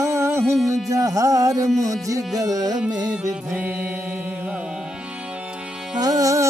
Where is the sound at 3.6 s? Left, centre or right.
Right.